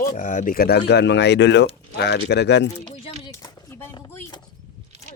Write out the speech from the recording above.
Grabe kadagan mga idol oh. Grabe kadagan. Bugoy dyan, iba ni Bugoy.